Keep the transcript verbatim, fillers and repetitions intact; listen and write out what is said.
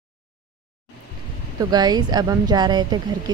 तो गाइज़ अब हम जा रहे थे घर की।